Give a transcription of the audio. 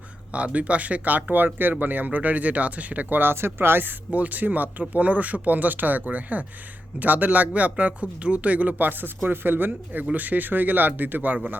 আর দুই পাশে কাটওয়ার্কের মানে এমব্রয়ডারি যেটা আছে সেটা করা আছে। প্রাইস বলছি মাত্র 1550 টাকা করে। হ্যাঁ, যাদের লাগবে আপনারা খুব দ্রুত এগুলো পারচেস করে ফেলবেন, এগুলো শেষ হয়ে গেলে আর দিতে পারবো না।